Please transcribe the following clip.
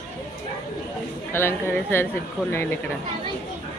కలంకారీ శారీస్ ఎక్కువ ఉన్నాయండి ఇక్కడ.